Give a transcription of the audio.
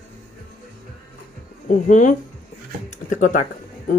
Tylko tak.